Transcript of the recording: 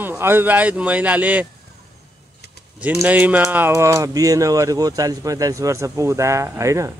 अविवाहित महिलाले जिन्दगीमा अब बिहे नगरेको 40-45 वर्ष पुग्दा होइन।